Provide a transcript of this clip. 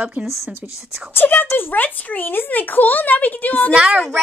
Webkinz since we just had school. Check out this red screen. Isn't it cool? Now we can do all It's not a